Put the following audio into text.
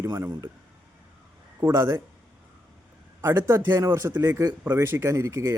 തീരുമാനമുണ്ട്. കൂടാതെ അടുത്ത അധ്യയന വർഷത്തിലേക്ക് പ്രവേശിക്കാനിരിക്കുകയാണ്.